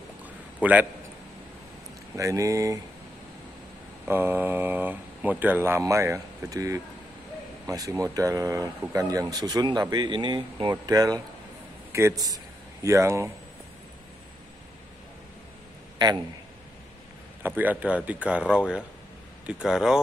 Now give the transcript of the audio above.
Bulat. Nah, ini model lama ya, jadi masih model bukan yang susun, tapi ini model cage yang N. Tapi ada 3 row ya, 3 row.